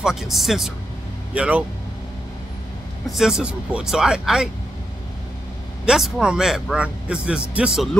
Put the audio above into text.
Fucking censored, you know? Census report. So I that's where I'm at, bro. It's this dissolution.